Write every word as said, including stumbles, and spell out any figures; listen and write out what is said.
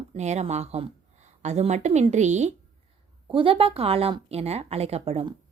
நேரமாகும். அது மட்டுமின்றி குதப காலம் என அழைக்கப்படும்.